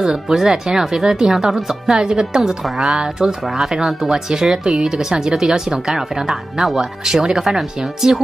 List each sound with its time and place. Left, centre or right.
0.0 s speech: centre